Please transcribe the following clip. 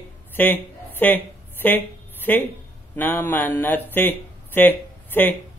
C C C C, N M N C C C.